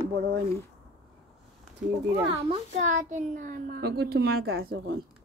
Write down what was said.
বড় হয়নি। তুমি দিরা। আমার গার্ডেন না, মা। ওগু তোমার গাছ অখন।